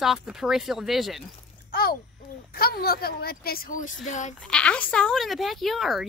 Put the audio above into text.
Off the peripheral vision. Oh, come look at what this horse does. I saw it in the backyard.